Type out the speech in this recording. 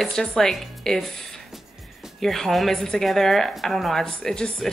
It's just like if your home isn't together, I don't know, it